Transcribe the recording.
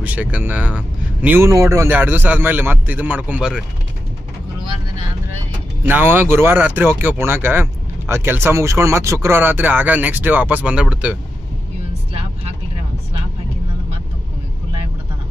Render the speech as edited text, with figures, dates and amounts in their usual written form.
ಅಭಿಷೇಕನ್ನ ನೀವು ನೋಡ್ರಿ, ಒಂದ್ 2 ದಿವಸ ಆದ್ಮೇಲೆ ಮತ್ತೆ ಇದು ಮಾಡ್ಕೊಂಡ್ ಬರ್ರಿ. ಗುರುವಾರ ದಿನ ಅಂದ್ರೆ ನಾವು ಗುರುವಾರ ರಾತ್ರಿ ಹೋಗ್ತೇವೆ ಪುಣಾಕ. ಆ ಕೆಲಸ ಮುಗಿಸ್ಕೊಂಡು ಮತ್ತೆ ಶುಕ್ರವಾರ ರಾತ್ರಿ ಆಗ ನೆಕ್ಸ್ಟ್ ಡೇ ವಾಪಸ್ ಬಂದೇ ಬಿಡ್ತೇವೆ. ಇವನ್ ಸ್ಲಾಬ್ ಹಾಕ್ಲ್ರಿ ಅವ. ಸ್ಲಾಬ್ ಹಾಕಿದ್ನಂದ್ರ ಮತ್ತೆ ಕುಲ್ಲ ಆಗ್ಬಿಡ್ತಾನ.